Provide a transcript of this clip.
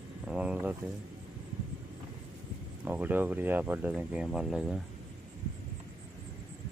వాళ్ళతోటి ఒకటే ఒకటి చేపడ్డది, ఇంకేం పడలేదు.